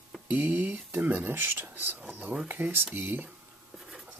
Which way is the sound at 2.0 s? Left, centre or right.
Right.